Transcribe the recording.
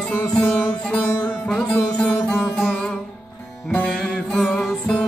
Sol sol sol fa sol sol fa fa mi fa sol.